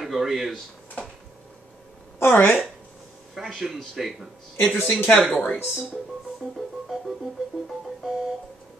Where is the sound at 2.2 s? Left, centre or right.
Left.